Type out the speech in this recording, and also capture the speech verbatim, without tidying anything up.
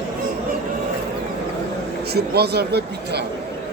Şu pazarda bir tane.